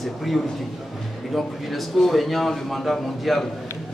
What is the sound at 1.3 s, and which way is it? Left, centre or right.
A man's voice, centre.